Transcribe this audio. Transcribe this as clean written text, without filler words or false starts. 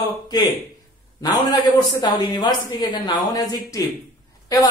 কে? নাউনের আগে বসছে, তাহলে ইউনিভার্সিটি এখানে নাউন অ্যাডজেক্টিভ। এবার।